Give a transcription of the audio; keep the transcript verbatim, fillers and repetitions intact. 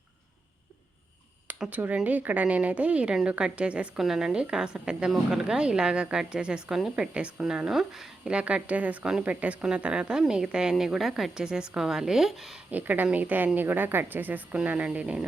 చూడండి, ఇక్కడ నేనైతే ఈ రెండు కట్ చేసేసుకున్నానండి. కాస్త పెద్ద ముక్కలుగా ఇలాగ కట్ చేసేసుకొని పెట్టేసుకున్నాను. ఇలా కట్ చేసేసుకొని పెట్టేసుకున్న తర్వాత మిగతా అన్నీ కూడా కట్ చేసేసుకోవాలి. ఇక్కడ మిగతా అన్నీ కూడా కట్ చేసేసుకున్నానండి నేను.